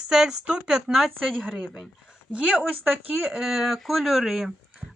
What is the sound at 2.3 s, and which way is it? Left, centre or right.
Speech, right.